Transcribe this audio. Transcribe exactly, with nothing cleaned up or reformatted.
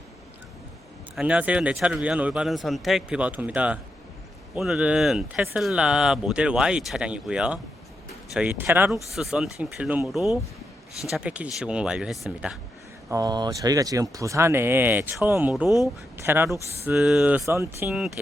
안녕하세요. 내 차를 위한 올바른 선택 비바오토입니다. 오늘은 테슬라 모델 Y 차량이고요. 저희 테라룩스 썬팅 필름으로 신차 패키지 시공을 완료했습니다. 어, 저희가 지금 부산에 처음으로 테라룩스 썬팅.